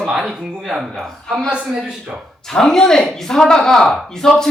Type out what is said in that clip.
많이 궁금해합니다. 한 말씀 해주시죠. 작년에 이사하다가 이사업체